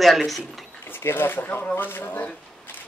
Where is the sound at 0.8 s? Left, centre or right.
Left.